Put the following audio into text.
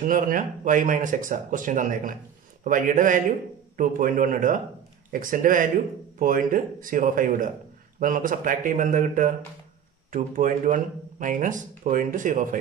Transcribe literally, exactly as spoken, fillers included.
എന്ന് പറഞ്ഞാൽ Y minus X ആ ക്വസ്റ്റ്യൻ തന്നേക്കണേ. അപ്പോൾ വൈയുടെ value two point one ഇടുക, എക്സിന്റെ value point zero five ഇടുക. അപ്പോൾ നമുക്ക് സബ്ട്രാക്ട് ചെയ്യുമ്പോൾ എന്താ കിട്ടുക? Two point one minus point zero five.